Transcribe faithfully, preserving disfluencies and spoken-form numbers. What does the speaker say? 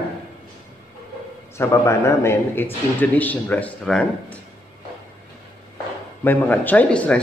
Sa baba namin, it's Indonesian restaurant. May mga Chinese restaurant.